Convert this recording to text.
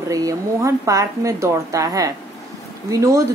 रही है। मोहन पार्क में दौड़ता है। विनोद।